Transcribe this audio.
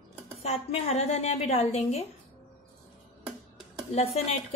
साथ में हरा धनिया भी डाल देंगे। लहसुन ऐड।